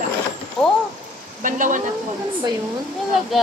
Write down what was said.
Oh, Banlawan at once. Ba yun? Talaga?